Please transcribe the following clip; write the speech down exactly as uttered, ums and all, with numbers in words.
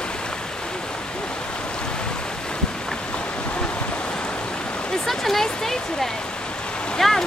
It's such a nice day today. Yeah, it